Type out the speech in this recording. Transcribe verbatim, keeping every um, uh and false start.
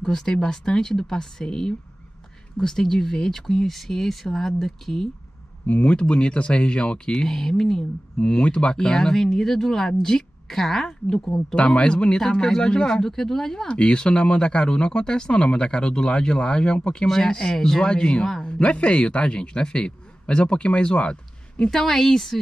Gostei bastante do passeio. Gostei de ver, de conhecer esse lado daqui. Muito bonita essa região aqui. É, menino. Muito bacana. E a avenida do lado de cá, do contorno, tá mais bonita do que tá mais do lado de lá. Do que do lado de lá. E isso na Mandacaru não acontece não. Na Mandacaru do lado de lá já é um pouquinho mais já é, já zoadinho. É zoado. Não é feio, tá, gente? Não é feio. Mas é um pouquinho mais zoado. Então é isso,